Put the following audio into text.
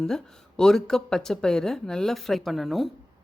வந்து 1 கப் பச்சை பயிரை நல்லா ஃப்ரை பண்ணணும்.